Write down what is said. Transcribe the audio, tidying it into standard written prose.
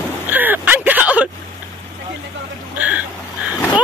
Ang kaon.